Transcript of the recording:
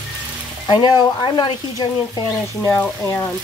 I know I'm not a huge onion fan, as you know, and